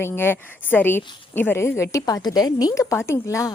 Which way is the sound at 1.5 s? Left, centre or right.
Left.